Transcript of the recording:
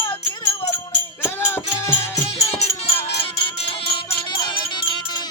Thiruvarunai.